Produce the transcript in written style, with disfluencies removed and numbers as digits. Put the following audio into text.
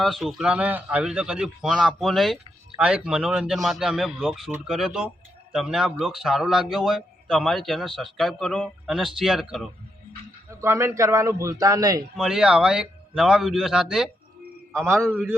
છોકરાને આવી રીતે કદી ફોન આપવો નહીં. આ એક મનોરંજન માટે અમે બ્લોગ શૂટ કર્યો હતો. તમને આ બ્લોગ સારો લાગ્યો હોય તો અમારી ચેનલ સબસ્ક્રાઈબ કરો અને શેર કરો. કોમેન્ટ કરવાનું ભૂલતા નહીં. મળીએ આવા એક નવા વિડીયો સાથે. અમારો વિડીયો.